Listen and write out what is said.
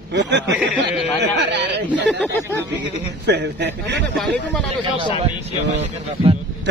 Banyak. Nek balik ku malah ada sapa?